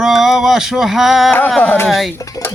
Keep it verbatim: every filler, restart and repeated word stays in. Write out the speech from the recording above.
অসহায়।